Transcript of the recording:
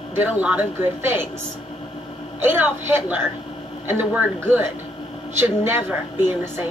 Did a lot of good things. Adolf Hitler and the word good should never be in the same.